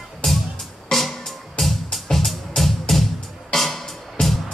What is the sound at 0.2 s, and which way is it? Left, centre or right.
Music, centre.